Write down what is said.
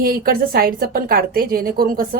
हे इकडचं साईडचं पण काढते, जेणेकरून कसं.